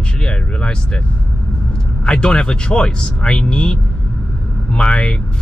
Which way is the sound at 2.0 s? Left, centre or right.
Left.